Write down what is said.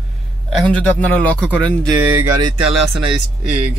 এখন যদি আপনারা লক্ষ্য করেন যে গাড়ি তেলে আছে না।